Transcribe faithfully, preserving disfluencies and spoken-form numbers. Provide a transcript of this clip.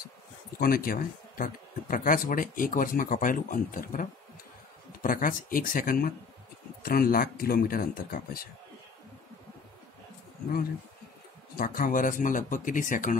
કોને કહેવાય? પ્રકાશ વડે એક વર્ષમાં કપાયેલું અંતર, બરાબર. પ્રકાશ એક સેકન્ડમાં ત્રણ લાખ કિલોમીટર અંતર કાપે છે, બરાબર છે. તો આખા વર્ષમાં લગભગ કેટલી સેકન્ડ?